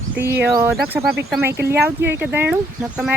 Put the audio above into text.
તે દક્ષા ભાભી તમે કે લઈ આવતી હોય કે દયણું, તમે.